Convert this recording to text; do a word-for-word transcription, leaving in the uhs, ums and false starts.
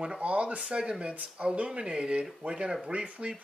When all the segments illuminated, we're gonna briefly